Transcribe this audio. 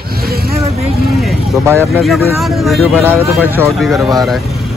तो भाई अपना वीडियो बना रहे तो भाई शौक भी करवा रहा है।